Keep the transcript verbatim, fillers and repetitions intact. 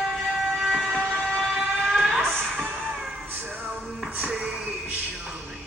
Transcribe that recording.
Temptation.